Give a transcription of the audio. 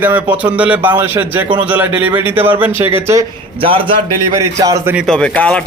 দামে পছন্দ হলে বাংলাদেশের যে কোনো জেলায় ডেলিভারি নিতে পারবেন। সেক্ষেত্রে যার যার ডেলিভারি চার্জ নিতে হবে। কালার।